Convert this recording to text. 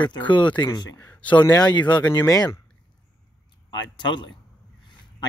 Cushing. So now you feel like a new man. I totally.